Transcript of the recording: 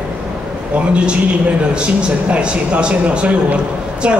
我们的局里面的新陈代谢到现在，所以我在。